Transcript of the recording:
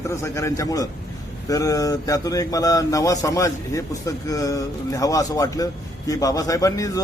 सहकाऱ्यांच्यामुळं. तर त्यातून एक मला नवा समाज हे पुस्तक लिहावं असं वाटलं की बाबासाहेबांनी जो